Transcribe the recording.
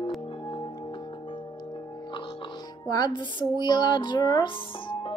What the villagers?